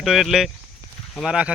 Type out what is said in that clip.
એટલે અમારા આખા.